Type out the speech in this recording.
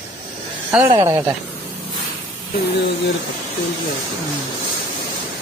അതവിടെ കിടക്കട്ടെ. ഒരു 10 മിനിറ്റ്.